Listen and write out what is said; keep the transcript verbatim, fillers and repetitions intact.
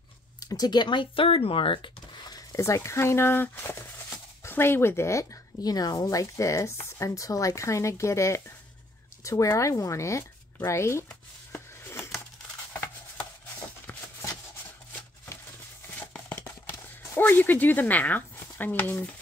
To get my third mark is I kinda play with it, you know, like this, until I kinda get it to where I want it, right? Or you could do the math. I mean,